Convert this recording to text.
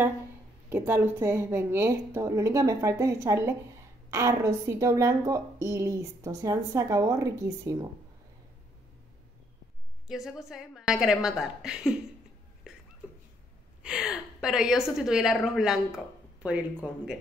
¿Qué tal ustedes ven esto? Lo único que me falta es echarle arrocito blanco y listo. Se acabó riquísimo. Yo sé que ustedes me van a querer matar. Pero yo sustituí el arroz blanco por el congrí.